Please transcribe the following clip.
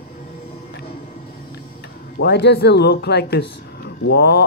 Why does it look like this wall?